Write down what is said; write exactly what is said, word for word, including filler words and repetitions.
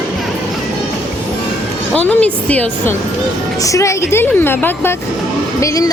Onu mu istiyorsun? Şuraya gidelim mi? Bak bak. Belinda.